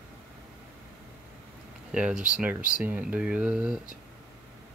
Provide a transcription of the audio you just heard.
Yeah, I just never seen it do that.